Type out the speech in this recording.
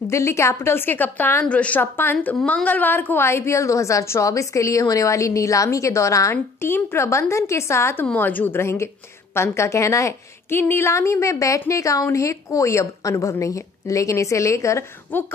Delhi Capitals के कप्तान ऋषभ पंत मंगलवार को आईपीएल 2024 के लिए होने वाली नीलामी के दौरान टीम प्रबंधन के साथ मौजूद रहेंगे। पंत का कहना है कि नीलामी में बैठने का उन्हें कोई अब अनुभव नहीं है, लेकिन इसे लेकर वो